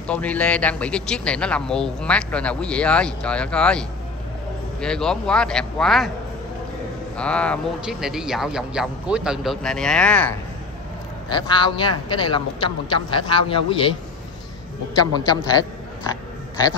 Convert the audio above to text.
Tony Lê đang bị cái chiếc này nó làm mù con mắt rồi nè quý vị ơi. Trời ơi, ghê gớm quá, đẹp quá. Mua chiếc này đi dạo vòng vòng cuối tuần được nè nè. Thể thao nha, cái này là 100% thể thao nha quý vị. 100% thể.